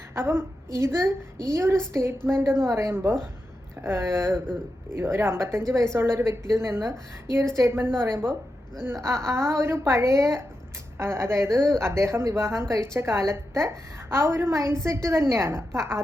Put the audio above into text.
അപ്പം ഈ ഒരു സ്റ്റേറ്റ്മെൻറ്റ് എന്ന് പറയുമ്പോൾ, ഒരു 55 വയസ്സുള്ള ഒരു വ്യക്തിയിൽ നിന്ന് ഈ ഒരു സ്റ്റേറ്റ്മെൻറ്റ് എന്ന് പറയുമ്പോൾ ആ ഒരു പഴയ, അതായത് അദ്ദേഹം വിവാഹം കഴിച്ച കാലത്തെ ആ ഒരു മൈൻഡ് സെറ്റ് തന്നെയാണ്. അപ്പം.